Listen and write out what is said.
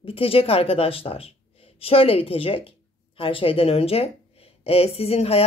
Bitecek arkadaşlar. Şöyle bitecek her şeyden önce. Sizin hayat